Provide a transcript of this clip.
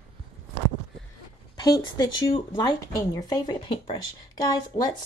Paints that you like and your favorite paintbrush. Guys, let's